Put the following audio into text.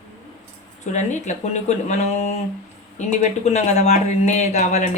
చూడండి, ఇట్లా కొన్ని కొన్ని మనం ఇన్ని పెట్టుకున్నాం కదా వాటర్, ఇన్నే కావాలండి.